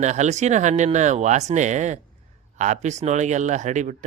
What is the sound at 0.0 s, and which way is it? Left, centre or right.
Speech, right.